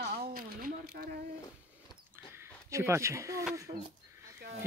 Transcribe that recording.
Au un număr care Ce face?